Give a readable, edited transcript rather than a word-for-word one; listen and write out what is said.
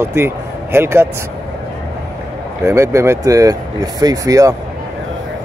אותי, Hellcat, באמת באמת יפהפייה.